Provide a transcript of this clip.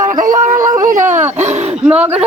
লাগবে না।